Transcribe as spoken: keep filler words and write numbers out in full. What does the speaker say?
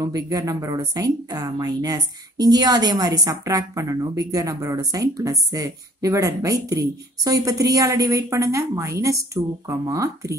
Bigger நம்பரோட sign minus. இங்கேயும் அதே மாதிரி சப்ட்ராக்ட் பண்ணணும், பிக்கர் நம்பரோட sign plus, divided by three. So இப்போ த்ரீயால் டிவைட் பண்ணுங்க, minus two comma three.